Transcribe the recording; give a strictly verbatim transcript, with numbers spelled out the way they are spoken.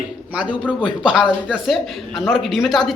মাদি উপরে বই পাহারা দিতেছে। আর নর কি ডিমে তা?